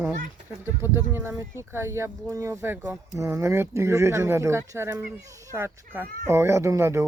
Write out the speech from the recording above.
Prawdopodobnie namiotnika jabłoniowego. No, namiotnik już jedzie na dół. Namiotnika czeremszaczka. O, jadą na dół.